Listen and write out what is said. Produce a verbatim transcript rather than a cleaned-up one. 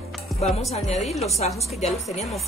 Vamos a añadir los ajos que ya los teníamos.